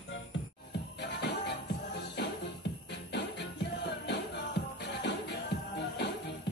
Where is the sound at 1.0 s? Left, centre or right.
Left.